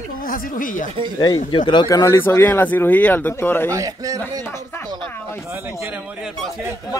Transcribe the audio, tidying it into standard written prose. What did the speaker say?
Con esa cirugía. Ey, yo creo que no le hizo bien la cirugía al doctor ahí. No le quiere morir el paciente.